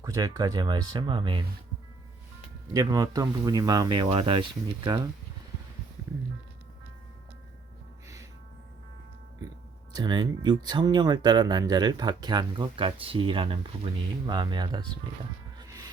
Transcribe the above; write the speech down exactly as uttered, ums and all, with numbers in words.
구 절까지의 말씀. 아멘. 여러분, 어떤 부분이 마음에 와닿으십니까? 음. 저는 육 성령을 따라 난 자를 박해한 것 같이라는 부분이 마음에 와닿습니다.